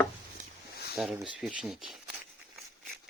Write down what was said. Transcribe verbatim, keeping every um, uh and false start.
Stare bezpieczniki.